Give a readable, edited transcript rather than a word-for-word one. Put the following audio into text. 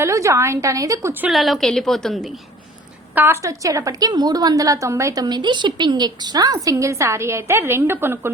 Joint అనేది కుచ్చుళ్ళలోకి వెళ్ళిపోతుంది. Cost వచ్చేటప్పటికి 399, shipping extra. Single sari అయితే రెండు కొనుక్కుంటే.